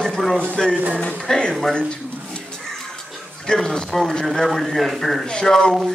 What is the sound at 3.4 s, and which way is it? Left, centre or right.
Speech, centre.